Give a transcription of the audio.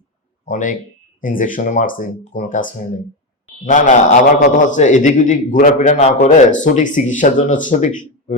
অনেক ইনজেকশনও মারছি, কোনো কাজ হয়নি। না না, আমার কথা হচ্ছে এদিক ওদিক ঘোরাফেরা না করে সঠিক চিকিৎসার জন্য সঠিক।